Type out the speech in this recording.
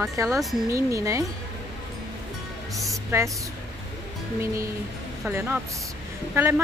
Aquelas mini, né? Expresso. Mini Phalaenopsis. Ela é